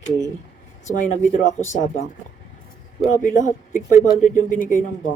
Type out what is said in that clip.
So ngayon nag-withdraw ako sa bank. Grabe, lahat tig 500 yung binigay ng bank.